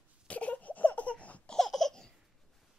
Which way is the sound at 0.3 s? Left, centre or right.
Left.